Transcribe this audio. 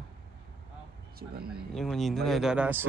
Chứ còn Nhưng mà nhìn thế này đã.